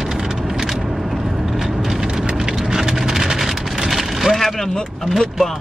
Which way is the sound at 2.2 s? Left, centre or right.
Right.